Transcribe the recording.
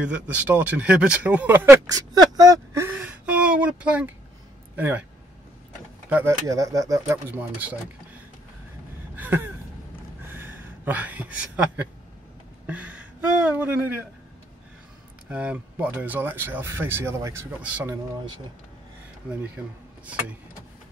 That the start inhibitor works. Oh, what a plank. Anyway, that was my mistake. Right, so, oh, what an idiot. What I'll do is I'll face the other way because we've got the sun in our eyes here, and then you can see.